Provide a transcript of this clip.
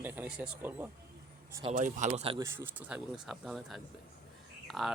এখানে শেষ করব। সবাই ভালো থাকবে, সুস্থ থাকবে, সাবধানে থাকবে। আর।